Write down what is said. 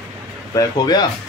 Pack हो गया।